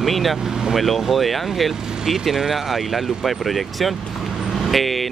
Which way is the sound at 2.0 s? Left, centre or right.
Centre.